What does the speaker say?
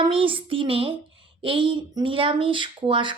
নিরামিষ দিনে এই নিরামিষ কোয়াশ।